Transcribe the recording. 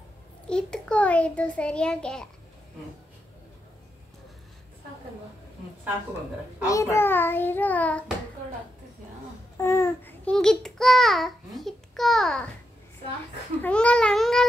ಇಟ್ಕೋ ಇದು ಸರಿಯಾಗೆ. ಸಾಕು ಬಂಗಾರ. ಇರೋ ಇರೋ. ಹಿಂಗೆ ಇಟ್ಕೋ ಇಟ್ಕೋ. ಹಂಗಲ್ಲ ಹಂಗಲ್ಲ.